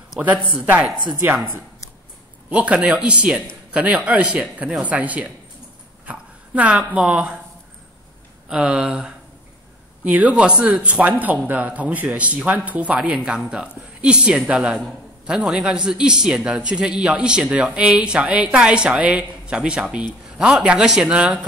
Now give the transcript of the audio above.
我的子代是这样子，我可能有一显，可能有二显，可能有三显。好，那么，你如果是传统的同学，喜欢土法炼钢的，一显的人，传统炼钢就是一显的圈圈一哦，一显的有 A 小 a 大 A 小 a 小 b 小 b，然后两个显呢，可